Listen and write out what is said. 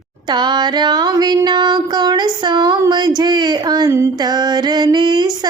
તારા વિના કોણ સમજે અંતરની.